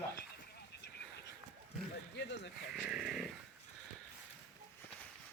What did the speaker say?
Діду не хоче.